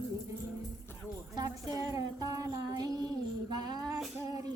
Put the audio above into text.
साक्षरता नाही भाकरी.